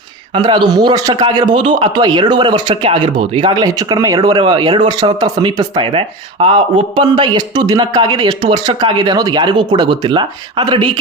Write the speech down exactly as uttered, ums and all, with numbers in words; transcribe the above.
ಅಂದ್ರೆ ಅದು ಮೂರು ವರ್ಷಕ್ಕಾಗಿರಬಹುದು ಅಥವಾ ಎರಡೂವರೆ ವರ್ಷಕ್ಕೆ ಆಗಿರಬಹುದು. ಈಗಾಗಲೇ ಹೆಚ್ಚು ಕಡಿಮೆ ಎರಡೂವರೆ ಎರಡು ವರ್ಷದ ಹತ್ರ ಸಮೀಪಿಸ್ತಾ ಇದೆ. ಆ ಒಪ್ಪಂದ ಎಷ್ಟು ದಿನಕ್ಕಾಗಿದೆ, ಎಷ್ಟು ವರ್ಷಕ್ಕಾಗಿದೆ ಅನ್ನೋದು ಯಾರಿಗೂ ಕೂಡ ಗೊತ್ತಿಲ್ಲ. ಆದರೆ ಡಿ.